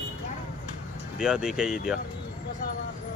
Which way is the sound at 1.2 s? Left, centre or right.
Centre.